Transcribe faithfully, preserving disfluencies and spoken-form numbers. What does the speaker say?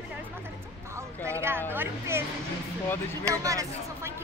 Melhores batalhas de São Paulo, tá ligado? Olha o peso disso. Foda de verdade. Então, mano, a sensação foi incrível.